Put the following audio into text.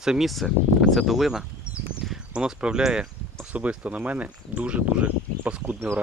Це місце, ця долина, воно справляє особисто на мене дуже-дуже паскудне враження.